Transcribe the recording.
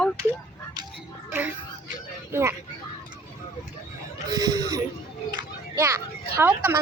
เนี่ยเขากำลัง